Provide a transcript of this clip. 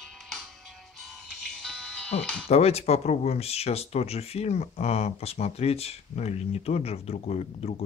Ну, давайте попробуем сейчас тот же фильм посмотреть, ну или не тот же, в другой.